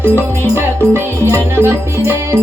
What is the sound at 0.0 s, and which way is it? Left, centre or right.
Music, right.